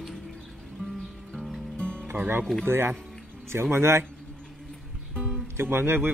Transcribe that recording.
Có rau củ tươi ăn. Sướng mọi người. Chúc mọi người vui.